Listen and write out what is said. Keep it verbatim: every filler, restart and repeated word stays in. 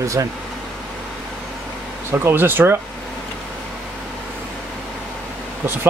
In. So I've got a resistor out, got some flux.